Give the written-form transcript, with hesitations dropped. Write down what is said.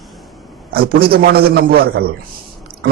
அது புனிதமானது நம்புவார்கள்.